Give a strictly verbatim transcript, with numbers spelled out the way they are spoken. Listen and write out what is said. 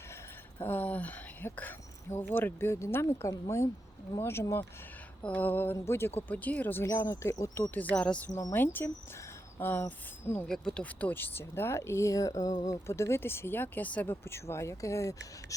Як говорить біодинаміка, ми можемо будь-яку подію розглянути отут і зараз в моменті, ну, якби то в точці, да, і подивитися, як я себе почуваю, як я